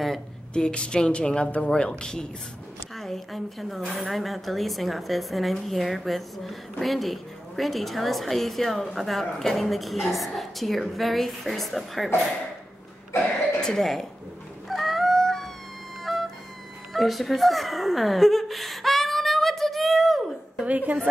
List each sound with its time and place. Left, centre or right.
0.5 s a woman's voice: centre
13.6 s speech: centre
14.7 s a sound: centre
16.0 s music: centre
16.9 s a sound: centre
20.6 s a woman's voice: right